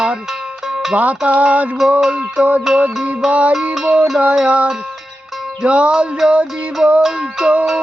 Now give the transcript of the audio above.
বাতাস বলতো যদি বাইব না আর, জল যদি বলতো।